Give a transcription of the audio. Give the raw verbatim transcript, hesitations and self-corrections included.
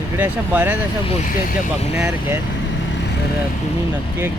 इकडे अशा बऱ्याच अशा गोष्टी आहेत ज्या बघण्यासारख्या आहेत, तर तुम्ही नक्की.